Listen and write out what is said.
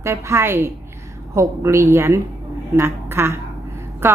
ได้ไพ่6เหรียญนะคะ